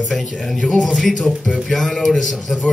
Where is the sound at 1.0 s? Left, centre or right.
Centre.